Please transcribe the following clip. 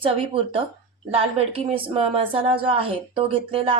चवीपुरतं लाल बेडकी मसाला जो आहे तो घेतलेला.